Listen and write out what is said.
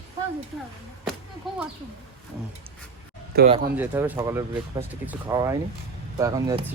যেতে হবে না, খুব অসুবিধা। তো এখন যেতে হবে, সকালের ব্রেকফাস্টে কিছু খাওয়া হয়নি, তো এখন যাচ্ছি।